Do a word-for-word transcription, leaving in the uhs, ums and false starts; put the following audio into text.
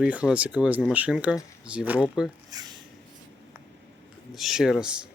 Приїхала цікавезна машинка з Європи. Ще раз.